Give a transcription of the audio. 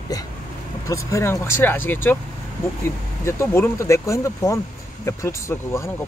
예, 블루투스 페어링 하는 거 확실히 아시겠죠? 뭐 이제 또 모르면 또 내 거 핸드폰 블루투스 그거 하는 거.